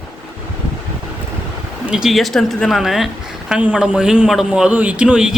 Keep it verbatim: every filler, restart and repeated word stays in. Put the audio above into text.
ಈಕಿಗೆ ಎಷ್ಟು ಅಂತಿದ್ದೆ ನಾನು, ಹಂಗೆ ಮಾಡಮ್ಮು, ಹಿಂಗೆ ಮಾಡಮ್ಮು. ಅದು ಈಕಿನೂ ಈಗ.